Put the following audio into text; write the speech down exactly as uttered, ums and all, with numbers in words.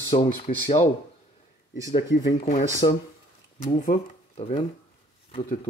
Especial, esse daqui vem com essa luva, tá vendo? Protetor.